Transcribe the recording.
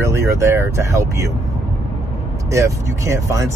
Really are there to help you. If you can't find